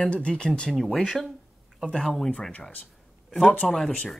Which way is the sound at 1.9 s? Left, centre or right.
Centre.